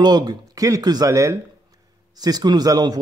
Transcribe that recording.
Quelques allèles, c'est ce que nous allons voir.